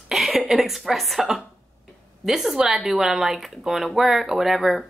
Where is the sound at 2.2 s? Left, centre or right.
Centre.